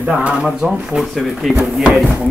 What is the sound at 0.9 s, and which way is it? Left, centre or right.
Speech, centre.